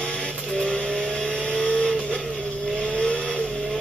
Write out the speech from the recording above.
(no speech)